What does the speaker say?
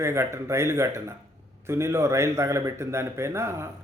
ఘటన, రైలు ఘటన, తునిలో రైలు తగలబెట్టిన దానిపైన.